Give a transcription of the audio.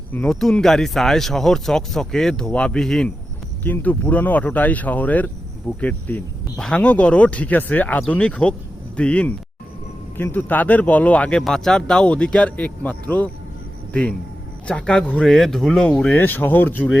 নতুন গাড়ি চায় শহর চকচকে ধোঁয়াবিহীন, কিন্তু পুরনো অটোটাই শহরের বুকের টিন। ভাঙো গড়ো ঠিক আছে, আধুনিক হোক দিন, কিন্তু তাদের বলো আগে বাঁচার দাও অধিকার একমাত্র দিন। চাকা ঘুরে ধুলো উড়ে শহর জুড়ে।